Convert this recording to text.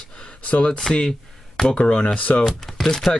So let's see Volcarona. So this pack